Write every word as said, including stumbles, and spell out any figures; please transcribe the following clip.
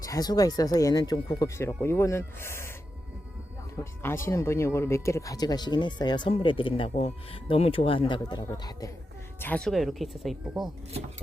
자수가 있어서 얘는 좀 고급스럽고, 이거는 아시는 분이 이거를 몇 개를 가져가시긴 했어요. 선물해 드린다고. 너무 좋아한다 그러더라고 다들. 자수가 이렇게 있어서 이쁘고.